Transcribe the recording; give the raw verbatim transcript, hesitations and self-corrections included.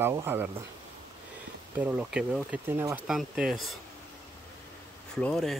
La hoja, ¿verdad? Pero lo que veo que tiene bastantes flores.